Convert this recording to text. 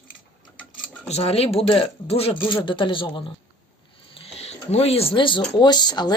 Взагалі буде дуже-дуже деталізовано. Ну і знизу ось, але.